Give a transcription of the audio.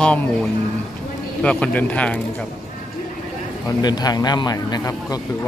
ข้อมูล สำหรับคนเดินทางกับ คนเดินทางหน้าใหม่นะครับ ก็คือ